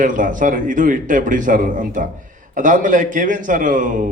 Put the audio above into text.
ಹೇಳ್ದ, "ಸರ್, ಇದು ಹಿಟ್ಟೆ ಬಿಡಿ ಸರ್" ಅಂತ. ಅದಾದಮೇಲೆ KVN sir.